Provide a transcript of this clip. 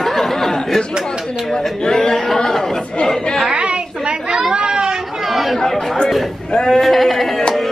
She wants to know what the world that was. All right, somebody's gonna blow. Hey.